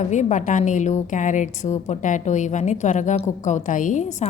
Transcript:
అవి బఠానీలు, carrots, potato ఇవన్నీ త్వరగా కుక్ అవుతాయి.